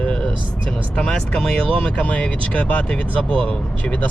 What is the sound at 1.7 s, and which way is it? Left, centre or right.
Speech, left.